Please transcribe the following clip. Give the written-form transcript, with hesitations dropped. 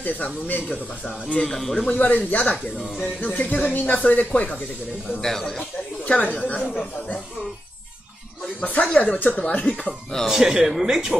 てさ、無免許とかさ、前科とか俺も言われるの嫌だけど、でも結局みんなそれで声かけてくれるから。だよね。キャラにはなってるからね。まあ詐欺はでもちょっと悪いかも。いやいや、無免許。